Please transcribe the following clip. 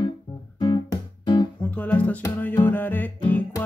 Junto a la estación hoy lloraré igual.